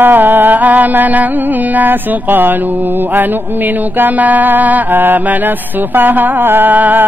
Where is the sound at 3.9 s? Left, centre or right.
Right.